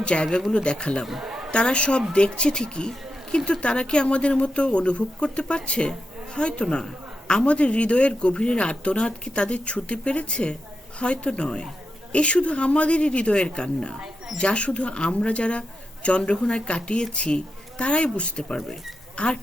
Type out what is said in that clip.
জায়গাগুলো দেখালাম। তারা সব দেখছে ঠিকই, কিন্তু তারা কি আমাদের মতো অনুভব করতে পারছে? হয়তো না। আমাদের হৃদয়ের গভীরের আর্তনাদ কি তাদের ছুঁতে পেরেছে? হয়তো নয়। এ শুধু আমাদেরই হৃদয়ের কান্না, যা শুধু আমরা যারা চন্দ্রঘোনায় কাটিয়েছি তারাই বুঝতে পারবে। আর।